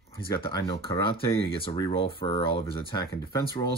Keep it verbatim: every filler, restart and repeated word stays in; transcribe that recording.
He's got the I Know Karate. He gets a reroll for all of his attack and defense rolls.